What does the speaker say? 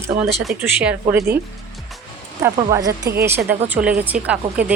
তোমাদের সাথে একটু শেয়ার করে দিই। তারপর বাজার থেকে এসে দেখো চলে গেছি কাকুকে।